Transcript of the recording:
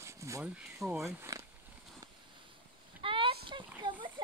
Большой. А это как будто.